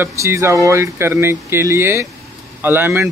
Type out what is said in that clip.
सब चीज़ अवॉइड करने के लिए अलाइनमेंट।